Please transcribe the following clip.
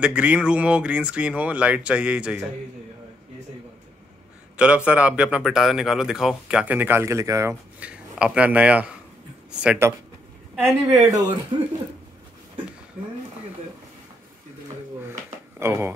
Green room हो, green screen हो, light चाहिए ही चाहिए। चाहिए, चाहिए, हाँ, ये सही बात है। चलो अब सर आप भी अपना पिटारा निकालो, दिखाओ क्या क्या निकाल के लेके आए हो अपना नया setup. Anywhere door. ओहो।